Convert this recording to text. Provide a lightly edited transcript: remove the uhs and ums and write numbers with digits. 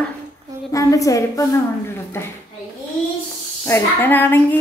ഞാൻ എന്റെ ചെരുപ്പൊന്ന് കൊണ്ടിടട്ടെ. ഒരുത്തനാണെങ്കിൽ.